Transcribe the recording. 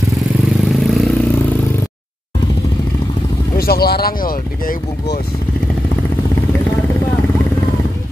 Besok larang yo dikai bungkus.